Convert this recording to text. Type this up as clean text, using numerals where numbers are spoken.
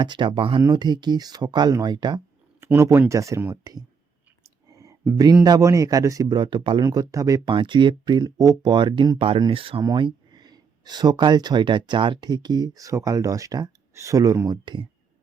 5টা 52 থেকে সকাল 9টা 49-এর মধ্যে। বৃন্দাবনে একাদশী ব্রত পালন করতে হবে 5ই এপ্রিল ও পরদিন পালনের সময় সকাল 6টা 4 থেকে সকাল 10টা 16-র মধ্যে।